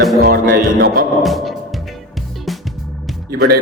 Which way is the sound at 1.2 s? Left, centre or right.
Centre.